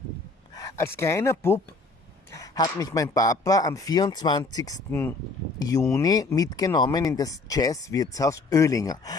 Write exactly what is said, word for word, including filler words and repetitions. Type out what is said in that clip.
Als kleiner Bub hat mich mein Papa am vierundzwanzigsten Juni mitgenommen in das Jazzwirtshaus Öhlinger.